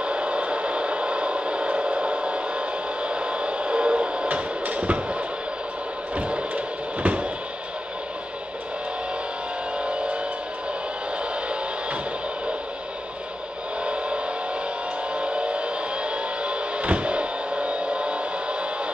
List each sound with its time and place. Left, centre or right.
0.0 s a sound: right
4.6 s basketball bounce: right
6.1 s music: right
9.8 s music: right
13.8 s vehicle: right
15.1 s music: right